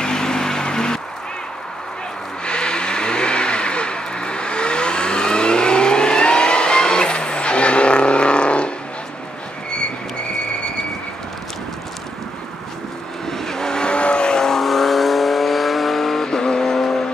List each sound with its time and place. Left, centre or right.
0.0 s music: left
2.4 s vehicle: left
13.3 s vehicle: centre
13.9 s vehicle: left
14.6 s vehicle: centre
16.3 s vehicle: left
16.7 s vehicle: centre